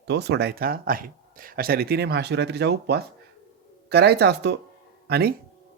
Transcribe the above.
तो सोडायचा आहे. अशा रीतीने महाशिवरात्रीचा उपवास करायचा असतो आणि.